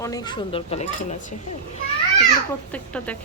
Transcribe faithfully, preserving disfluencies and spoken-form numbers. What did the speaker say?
অনেক সুন্দর কালেকশন আছে। হ্যাঁ, এগুলো প্রত্যেকটা দেখেন।